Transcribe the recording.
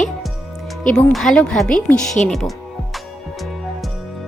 এবং ভালোভাবে মিশিয়ে নেব।